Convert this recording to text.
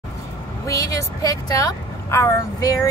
We just picked up our very